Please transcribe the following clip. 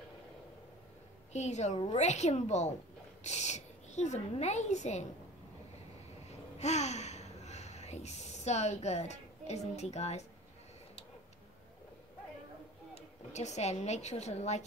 He's a wrecking ball. He's amazing. He's so good, isn't he, guys? Just saying, make sure to like.